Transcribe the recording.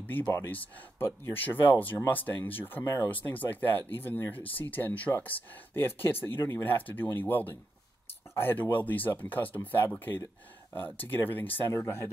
B bodies, but your Chevelles, your Mustangs, your Camaros, things like that, even your C10 trucks, they have kits that you don't even have to do any welding. I had to weld these up and custom fabricate it to get everything centered. I had to